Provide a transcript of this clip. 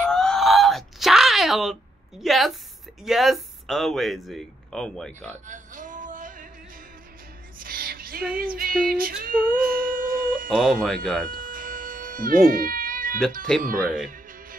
Oh, child! Yes, yes, amazing. Oh my god. Please be true. Oh my god. Whoa, the timbre.